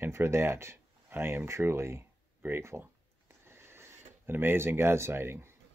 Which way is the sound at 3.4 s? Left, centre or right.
Right.